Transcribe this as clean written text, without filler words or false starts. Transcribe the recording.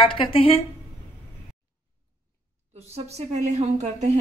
Start करते हैं। तो सबसे पहले हम करते हैं।